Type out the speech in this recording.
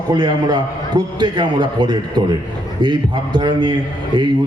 সকলে আমরা, প্রত্যেকে আমরা পরের তরে, এই ভাবধারা নিয়ে এই।